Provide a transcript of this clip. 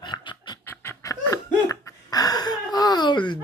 Oh,